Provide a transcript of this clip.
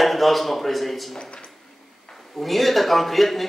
Это должно произойти. У нее это конкретный